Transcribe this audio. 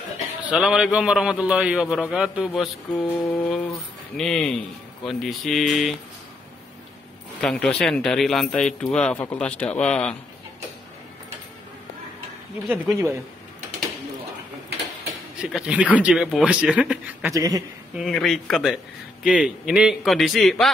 Assalamualaikum warahmatullahi wabarakatuh, bosku. Ini kondisi gang dosen dari lantai 2 Fakultas Dakwah. Ini bisa dikunci, Pak ya? Si kacang ini dikunci, Pak, bos ya. Kacang ini ngerikot ya. Oke, ini kondisi, Pak.